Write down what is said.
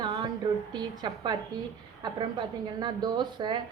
நான், ரொட்டி, சப்பாத்தி, அப்புறம் பார்த்திங்கன்னா தோசை.